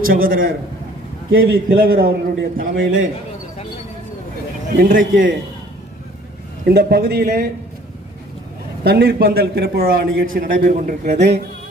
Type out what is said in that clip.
சகோதரர் KV திலகர் அவர்களுடைய தலைமையிலே இன்றைக்கு இந்த பகுதியிலே தண்ணீர் பந்தல் திறப்பு விழா நிகழ்ச்சி நடைபெற்றுக் கொண்டிருக்கிறது.